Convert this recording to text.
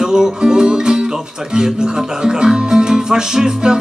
Тылу, то в торпедных атаках фашистов.